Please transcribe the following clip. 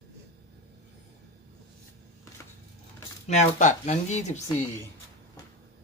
แนวตัดนั้น 24